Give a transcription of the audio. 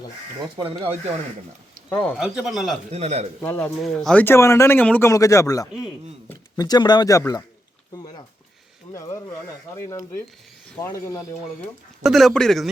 Rose பழம் இருக்கு, அவிச்ச பழம் இருக்குண்ணா. அவிச்ச பானை நல்லா இருக்கு. இது நல்லா இருக்கு. நல்லா. அவிச்ச பானைண்டா நீங்கள் முழுக்க முழுக்க சாப்பிடலாம், மிச்சம் விடாம சாப்பிடலாம். உண்மையா உண்மையா வேறு அண்ணா. சரி, நன்றி. பானுக்கு நன்றி உங்களுக்கு. மொத்தத்தில் எப்படி இருக்குது?